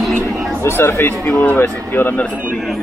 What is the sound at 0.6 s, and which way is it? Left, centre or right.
Speech, left.